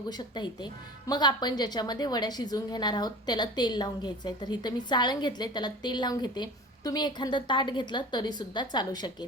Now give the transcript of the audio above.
बघू शकता इथे. मग आपण ज्याच्यामध्ये वड्या शिजवून घेणार आहोत त्याला तेल लावून घ्यायचं आहे. तर इथं मी चाळण घेतले, त्याला तेल लावून घेते. तुम्ही एखादं ताट घेतलं तरीसुद्धा चालू शकेल.